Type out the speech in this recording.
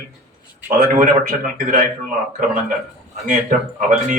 മതന്യൂനപക്ഷങ്ങൾക്കെതിരായിട്ടുള്ള ആക്രമണങ്ങൾ അങ്ങേയറ്റം അപലനീയ.